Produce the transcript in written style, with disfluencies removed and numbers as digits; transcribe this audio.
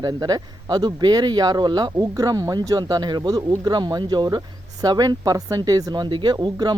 ಅಂದರೆ ಅದು ಬೇರೆ ಯಾರು ಅಲ್ಲ, ಉಗ್ರಂ ಮಂಜು ಅಂತಾನೆ ಹೇಳ್ಬೋದು. ಉಗ್ರಂ ಮಂಜು ಅವರು 7%ನೊಂದಿಗೆ ಉಗ್ರಂ.